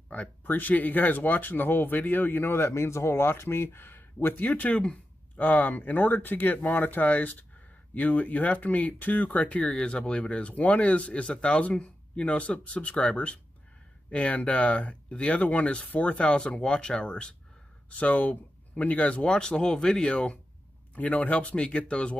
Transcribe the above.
I appreciate you guys watching the whole video. You know, that means a whole lot to me. With YouTube, in order to get monetized, you have to meet two criteria, I believe it is. One is 1,000, you know, subscribers, and the other one is 4,000 watch hours. So when you guys watch the whole video, you know, it helps me get those